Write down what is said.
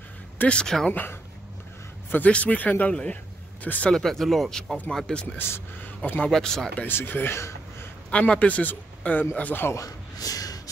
Discount for this weekend only to celebrate the launch of my business, of my website basically, and my business as a whole.